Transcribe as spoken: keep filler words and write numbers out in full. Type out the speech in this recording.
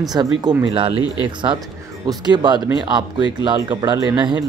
इन सभी को मिला ली एक साथ। उसके बाद में आपको एक लाल कपड़ा लेना है।